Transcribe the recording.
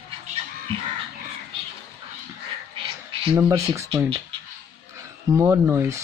Number 6 point, more noise.